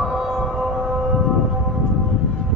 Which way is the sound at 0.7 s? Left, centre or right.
Centre.